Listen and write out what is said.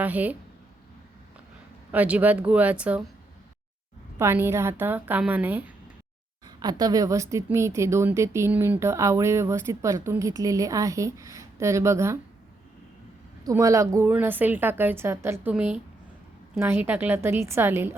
आहे. अजिबात गुळाचं पाणी राहता कामा नये. आता व्यवस्थित मी इथे 2 ते 3 मिनटं आवळे व्यवस्थित परतून घेतलेले आहे. तर बघा, तुम्हाला गूळ नसेल टाकायचा तर तुम्ही नाही टाकला तरी चालेल.